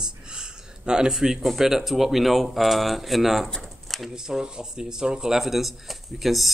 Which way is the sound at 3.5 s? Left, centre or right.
Centre.